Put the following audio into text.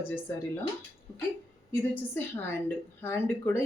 చేస్తారు ఇలా. ఓకే, ఇది వచ్చేసి హ్యాండ్ కూడా.